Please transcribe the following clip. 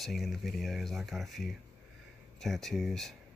Seen in the videos, I got a few tattoos.